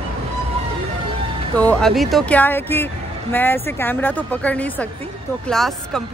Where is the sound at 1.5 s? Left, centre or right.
Centre.